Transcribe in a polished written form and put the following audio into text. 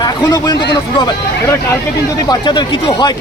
এখনও পর্যন্ত কোনো শুরু হবে। এবার কালকে দিন যদি বাচ্চাদের কিছু হয়।